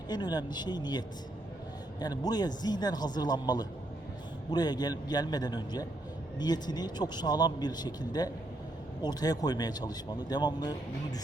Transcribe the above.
En önemli şey niyet. Yani buraya zihnen hazırlanmalı. Buraya gelmeden önce niyetini çok sağlam bir şekilde ortaya koymaya çalışmalı. Devamlı bunu.